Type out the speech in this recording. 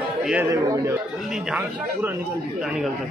ये देखो वीडियो जल्दी झांक पूरा निकल, जितना निकल सकता।